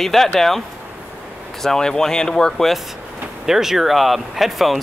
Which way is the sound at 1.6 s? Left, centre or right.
Centre.